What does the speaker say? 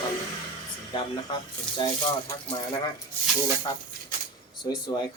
สีดำนะครับ สนใจก็ทักมานะฮะนี่นะครับ สวยๆ